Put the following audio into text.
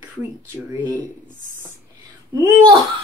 Creature is.